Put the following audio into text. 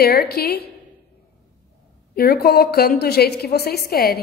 Ter que ir colocando do jeito que vocês querem.